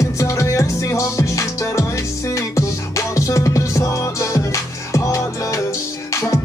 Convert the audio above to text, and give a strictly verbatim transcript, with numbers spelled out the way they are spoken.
Can tell they ain't seen half the shit that I see. 'Cause watching is heartless, heartless. Trying.